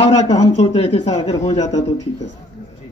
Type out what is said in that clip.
का हम सोच रहे थे सर, अगर हो जाता तो ठीक है सर।